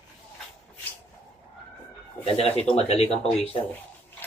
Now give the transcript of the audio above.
Maganda kasi ito, madali kang pawisan. Eh.